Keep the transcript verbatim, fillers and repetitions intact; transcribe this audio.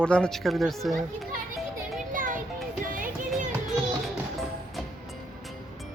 Oradan da çıkabilirsin. Yukarıdaki demirle aynı hizaya geliyorum.